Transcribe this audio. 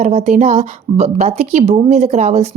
తర్వాతైనా బతికి భూమి మీదకి రావాల్సిన.